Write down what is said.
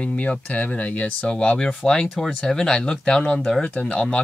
Me up to heaven, I guess. So while we were flying towards heaven, I looked down on the earth, and I'm not